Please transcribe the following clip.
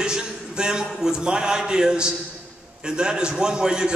Them with my ideas, and that is one way you can.